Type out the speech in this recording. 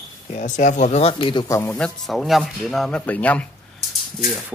Thì xe phù hợp cho các bác đi từ khoảng 1m65 đến 1m75. Đi.